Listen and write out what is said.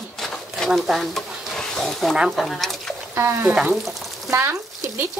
น้ำตาล ใส่น้ำก่อน ที่ถัง น้ำ10 ลิตร